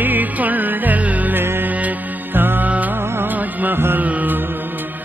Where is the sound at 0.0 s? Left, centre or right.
Right.